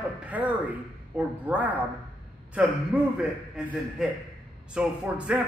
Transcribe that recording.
Parry or grab to move it and then hit. So for example,